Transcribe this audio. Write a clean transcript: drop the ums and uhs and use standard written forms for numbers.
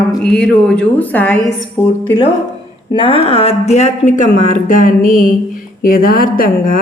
ఈరోజు సాయి స్ఫూర్తిలో నా ఆధ్యాత్మిక మార్గాన్ని యథార్థంగా.